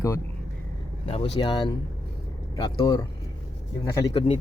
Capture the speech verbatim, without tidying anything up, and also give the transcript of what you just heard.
Ikot. Tapos yan, Raptor. Yung nasa likod nito.